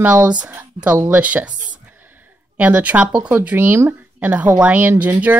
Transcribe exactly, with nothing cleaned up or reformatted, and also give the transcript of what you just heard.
Smells delicious. And the Tropical Dream and the Hawaiian Ginger.